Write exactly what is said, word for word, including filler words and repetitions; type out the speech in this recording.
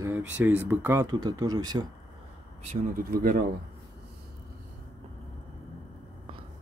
Все из быка тут, а тоже все, все оно тут выгорало.